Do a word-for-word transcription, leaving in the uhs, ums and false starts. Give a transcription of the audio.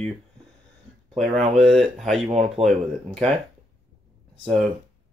You play around with it how you want to play with it, okay? So.